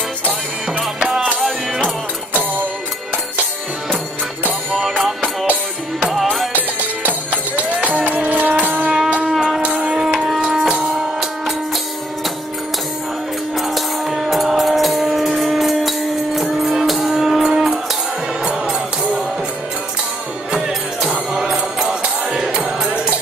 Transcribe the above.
Hare Rama, Hare Rama, Rama Rama, Hare Hare.